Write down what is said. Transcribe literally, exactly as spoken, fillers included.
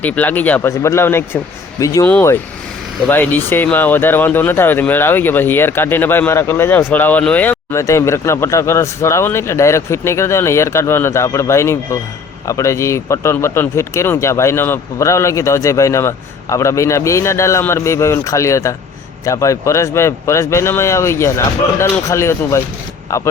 Tip લાગી જાય પછી બદલાવ નાખશું. બીજું શું હોય તો ભાઈ ડીસીઆઈમાં વધારે વાંધો નથી આવે તો મેળ આવી ગયો. પછી એર કાઢીને ભાઈ મારા કલે જાવ છોડાવવાનું હોય એમ. મેં ત્યાં બ્રેકના પટ્ટા કરો છોડાવવાનું એટલે ડાયરેક્ટ ફિટ નહીં કરી દેવાના, એર કાઢવાનો. તો આપણે ભાઈની આપણે જે પટ્ટોન બટોન ફિટ કર્યું ત્યાં ભાઈનામાં ભરાવ લાગી તો અજયભાઈનામાં આપણા બેના બેયના ડાલા અમારા બે ભાઈઓને ખાલી હતા. ત્યાં ભાઈ પરેશભાઈ પરેશભાઈનામાં આવી ગયા ને આપણું ડાલું ખાલી હતું ભાઈ. આપણે.